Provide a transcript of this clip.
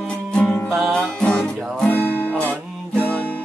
ตาอ่อนหย่อนอ่อนหย่อน